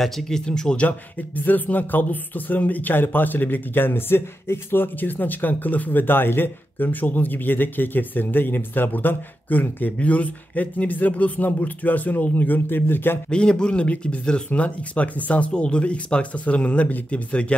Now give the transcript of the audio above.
Gerçekleştirmiş olacağım. Evet, bizlere sunulan kablosuz tasarım ve iki ayrı parçayla birlikte gelmesi, ekstra olarak içerisinden çıkan kılıfı ve dahili görmüş olduğunuz gibi yedek keycaps'lerinde yine bizlere buradan görüntüleyebiliyoruz. Evet, yine bizlere burada sunulan Bluetooth versiyonu olduğunu görüntüleyebilirken ve yine bu ürünle birlikte bizlere sunulan Xbox lisanslı olduğu ve Xbox tasarımıyla birlikte bizlere